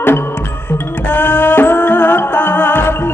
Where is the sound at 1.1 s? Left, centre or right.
Left.